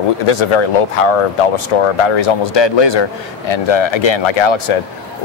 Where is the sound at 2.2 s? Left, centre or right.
Left.